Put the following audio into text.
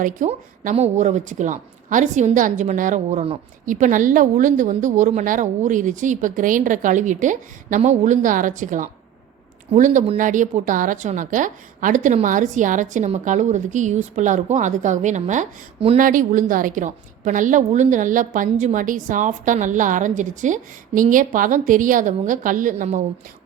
வரைக்கும் நம்ம ஊற வச்சுக்கலாம். அரிசி வந்து 5 மணி நேரம் ஊறணும். இப்போ நல்லா உளுந்து வந்து 1 மணி நேரம் ஊறிடுச்சு. இப்போ கிரைண்டரை கழுவிட்டு நம்ம உளுந்தை அரைச்சிக்கலாம். உளுந்தை முன்னாடியே போட்டு அரைச்சோன்னாக்க அடுத்து நம்ம அரிசி அரைச்சி நம்ம கழுவுறதுக்கு யூஸ்ஃபுல்லாக இருக்கும். அதுக்காகவே நம்ம முன்னாடி உளுந்து அரைக்கிறோம். இப்போ நல்லா உளுந்து நல்லா பஞ்சு மாட்டி சாஃப்டாக நல்லா அரைஞ்சிடுச்சு. நீங்கள் பதம் தெரியாதவங்க கல் நம்ம.